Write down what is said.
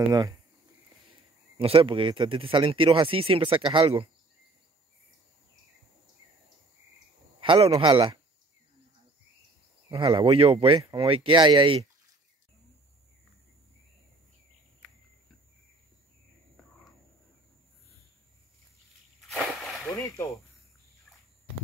No. No sé, porque a ti te salen tiros así, siempre sacas algo. ¿Jala o no jala? No jala, voy yo pues. Vamos a ver qué hay ahí. Bonito.